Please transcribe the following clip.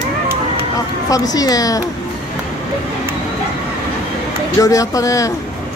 あ、寂しいね。いろいろやったね。